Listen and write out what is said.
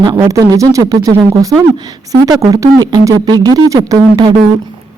వాడితో నిజం చెప్పించడం కోసం సీత కొడుతుంది అని చెప్పి గిరి చెప్తూ ఉంటాడు.